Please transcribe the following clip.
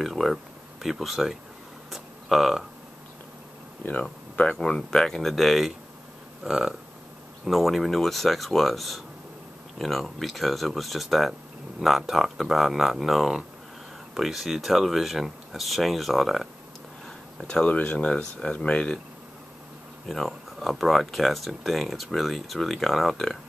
Where people say, you know, back in the day, no one even knew what sex was, you know, because it was just that not talked about, not known. But you see, television has changed all that. And television has made it, you know, a broadcasting thing. It's really gone out there.